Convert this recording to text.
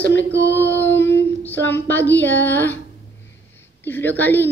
Assalamualaikum, selamat pagi ya. Di video kali